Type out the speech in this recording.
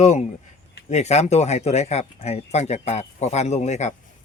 ลง เลขสามตัวให้ตัวไหนครับ ให้ฟังจากปากพ่อพันลงเลยครับ